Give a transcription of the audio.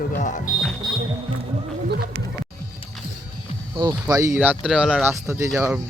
ও ভাই, রাত্রেবেলা রাস্তা দিয়ে যাওয়ার।